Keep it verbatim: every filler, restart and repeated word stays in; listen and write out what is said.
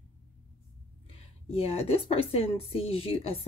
Yeah, this person sees you as